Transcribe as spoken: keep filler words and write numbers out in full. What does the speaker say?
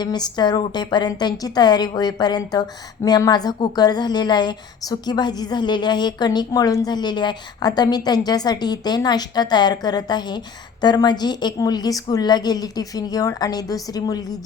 Mister उठेपर्यंत, त्यांची तयारी होईपर्यंत मी माझा कुकर झालेला आहे, सुकी भाजी झालेली आहे, कणिक मळून झालेली आहे. आता मी त्यांच्यासाठी इथे नाश्ता तयार करत आहे. तर माझी एक मुलगी स्कूलला गेली टिफिन घेऊन आणि दुसरी मुलगी.